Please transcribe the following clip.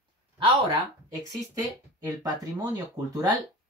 Ahora existe el patrimonio cultural.